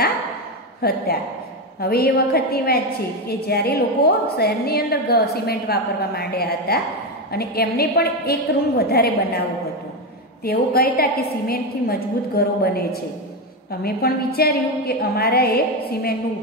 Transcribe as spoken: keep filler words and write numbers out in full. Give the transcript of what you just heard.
હતા. હવે એ વખતની વાત છે કે જ્યારે લોકો શહેરની અંદર સિમેન્ટ વાપરવા માંડ્યા હતા અને એમને પણ એક રૂમ વધારે બનાવવો હતો. તેઓ કહેતા કે સિમેન્ટથી મજબૂત ઘરો બને છે. અમે પણ વિચાર્યું કે અમારા એ સિમેન્ટનું.